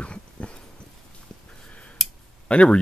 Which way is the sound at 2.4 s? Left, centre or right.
Left.